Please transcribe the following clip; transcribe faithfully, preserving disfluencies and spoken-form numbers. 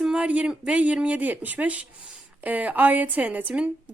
Var yirmi ve yirmi yedi yetmiş beş e, A Y T netimin.